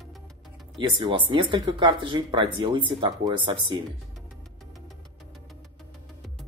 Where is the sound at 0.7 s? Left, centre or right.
Centre.